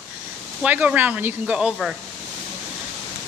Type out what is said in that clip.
Why go round when you can go over?